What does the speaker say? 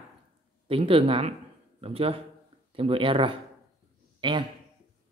Tính từ ngắn, đúng chưa? Thêm đuôi R, N.